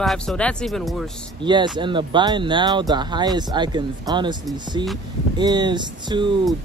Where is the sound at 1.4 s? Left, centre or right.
Centre.